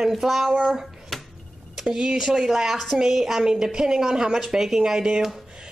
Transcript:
And flour usually lasts me, I mean, depending on how much baking I do,